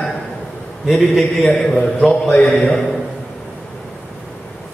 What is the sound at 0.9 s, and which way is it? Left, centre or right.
A man's voice, centre.